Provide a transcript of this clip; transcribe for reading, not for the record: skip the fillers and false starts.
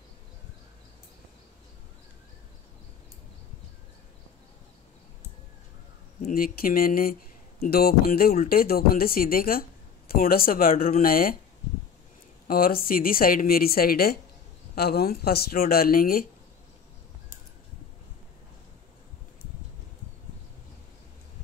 देखिए मैंने दो फंदे उल्टे दो फंदे सीधे का थोड़ा सा बॉर्डर बनाया है और सीधी साइड मेरी साइड है। अब हम फर्स्ट रो डालेंगे।